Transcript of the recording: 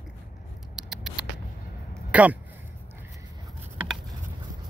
Come.